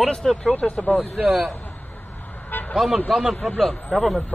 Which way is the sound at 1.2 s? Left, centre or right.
Centre.